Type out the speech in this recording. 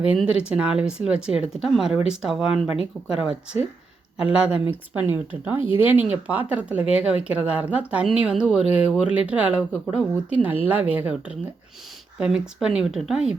வெந்துருச்சு. 4 விசில் வச்சு எடுத்துட்டோம். மறுபடியும் ஸ்டவ் ஆன் பண்ணி குக்கரை வச்சு நல்லா அதை மிக்ஸ் பண்ணி விட்டுட்டோம். இதே நீங்கள் பாத்திரத்தில் வேக வைக்கிறதா இருந்தால் தண்ணி வந்து ஒரு லிட்டர் அளவுக்கு கூட ஊற்றி நல்லா வேக விட்டுருங்க. இப்போ மிக்ஸ் பண்ணி விட்டுட்டோம்.